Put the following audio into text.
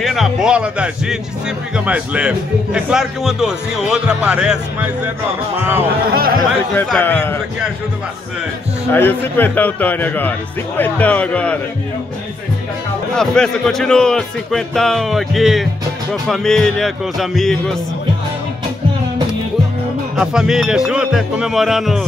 Na bola da gente sempre fica mais leve. É claro que uma dorzinha ou outra aparece, mas é normal. Mas os amigos aqui ajudam bastante. Aí o cinquentão, Tony, agora. Cinquentão agora. A festa continua, cinquentão aqui, com a família, com os amigos. A família junta, comemorando.